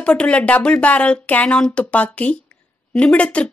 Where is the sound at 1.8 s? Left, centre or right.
Left.